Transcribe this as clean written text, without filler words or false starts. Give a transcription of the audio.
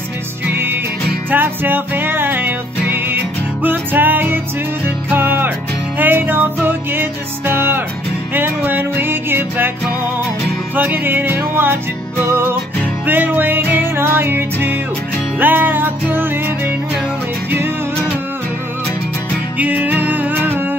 Tree, top shelf in aisle 3. We'll tie it to the car. Hey, don't forget the star. And when we get back home, we'll plug it in and watch it glow. Been waiting all year to light up the living room with you. You.